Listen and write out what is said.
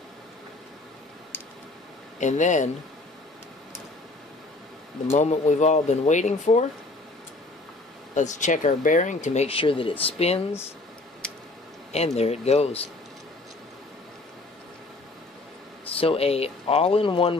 And then, the moment we've all been waiting for, let's check our bearing to make sure that it spins. And there it goes. So a all-in-one